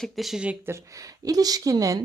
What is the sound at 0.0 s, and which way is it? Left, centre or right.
Speech, centre.